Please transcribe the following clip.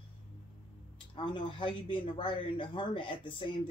I don't know how you being the writer and the hermit at the same